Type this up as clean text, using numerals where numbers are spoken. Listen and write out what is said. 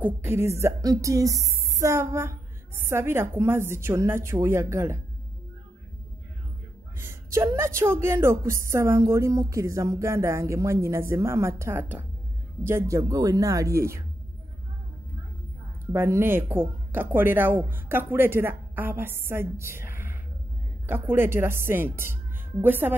Kukkiriza nti nsaba, sabira ku mazzi kyonna ky'oyagala, kyonna ky'ogenda okusaba ng'oli mukkiriza. Muganda wange, mwannyinaze, maama, taata, jjajja, gwe wenna ali eyo, banneeko kakolerawo, kakuleetera abasajja, kakuleetera ssente. Gwe saba.